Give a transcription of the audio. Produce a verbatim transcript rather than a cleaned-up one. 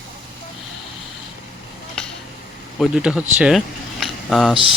ওই দুইটা হচ্ছে।